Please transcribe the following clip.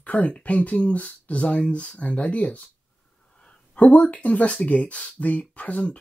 Current paintings, designs, and ideas. Her work investigates the present